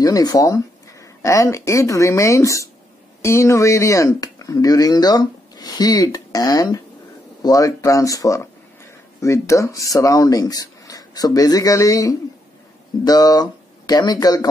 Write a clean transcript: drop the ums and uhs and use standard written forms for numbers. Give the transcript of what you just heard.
Uniform, and it remains invariant during the heat and work transfer with the surroundings. So basically the chemical